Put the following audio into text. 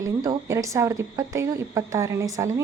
ಇಂದು 2025-26ನೇ ಸಾಲಿನ.